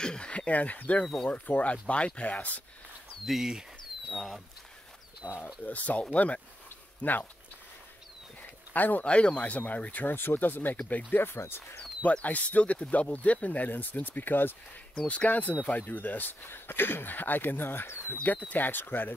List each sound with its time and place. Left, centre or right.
0.0 s speech: left
0.5 s speech: left
3.3 s speech: centre
5.4 s speech: left
7.0 s speech: left
8.7 s speech: left
9.0 s speech: left
10.0 s speech: left
10.9 s speech: left
11.1 s speech: left
12.0 s speech: left
13.7 s speech: left
15.0 s speech: left
18.5 s speech: left